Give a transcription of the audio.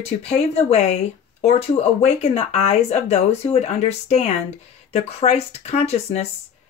To pave the way or to awaken the eyes of those who would understand the Christ consciousness.